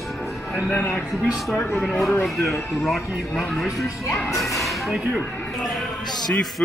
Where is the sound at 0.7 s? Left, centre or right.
Left.